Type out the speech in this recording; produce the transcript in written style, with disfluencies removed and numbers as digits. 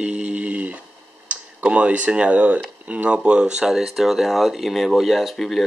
Y como diseñador no puedo usar este ordenador y me voy a las bibliotecas.